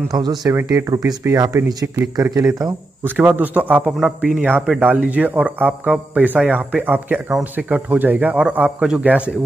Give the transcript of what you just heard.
1078 rupees पे यहाँ पे नीचे क्लिक करके लेता हूँ। उसके बाद दोस्तों आप अपना पिन यहाँ पे डाल लीजिए और आपका पैसा यहाँ पे आपके अकाउंट से कट हो जाएगा और आपका जो गैस है।